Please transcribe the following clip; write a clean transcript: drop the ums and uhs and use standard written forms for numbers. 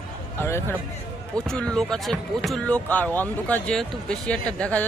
আর এখানে প্রচুর লোক আছে, প্রচুর লোক। আর অন্ধকার যেহেতু বেশি একটা দেখা।